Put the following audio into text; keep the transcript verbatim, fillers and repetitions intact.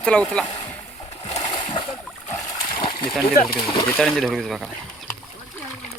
उचला उचला. जितांचे धोडकेच, जिताड्यांचे धोडकेच बघा.